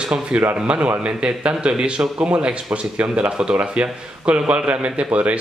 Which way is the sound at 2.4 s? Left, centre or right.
Right.